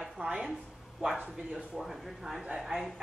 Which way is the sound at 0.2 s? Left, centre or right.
Centre.